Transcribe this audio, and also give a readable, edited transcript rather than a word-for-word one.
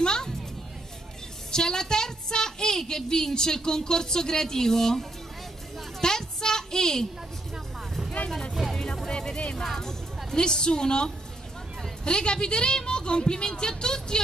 C'è la terza E che vince il concorso creativo. Terza E. Nessuno? Recapiteremo, complimenti a tutti.